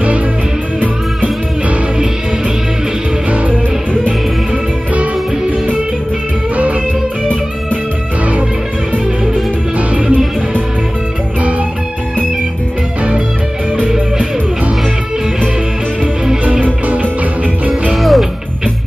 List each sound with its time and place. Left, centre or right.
6.5 s music: right
8.9 s music: right
13.8 s music: right
16.6 s music: right
17.9 s music: centre